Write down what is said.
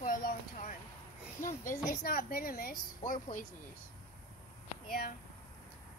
For a long time. It's not venomous. It's not venomous. Or poisonous. Yeah.